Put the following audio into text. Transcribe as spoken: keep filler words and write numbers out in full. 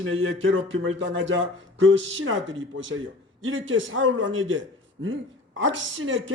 의해 괴롭힘을 당하자 그 신하들이 보세요. 이렇게 사울 왕에게 음? 악신의.